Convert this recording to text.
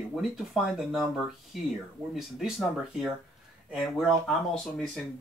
We need to find the number here. We're missing this number here, and I'm also missing